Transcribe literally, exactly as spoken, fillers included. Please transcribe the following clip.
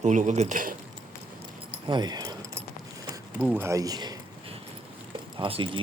Tulog agad. Ay. Buhay. Ah, sige.